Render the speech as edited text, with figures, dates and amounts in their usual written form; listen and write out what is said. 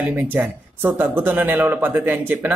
చేయాలి. సో తగ్గుతున్న నిల్వల పద్ధతి అని చెప్పిన.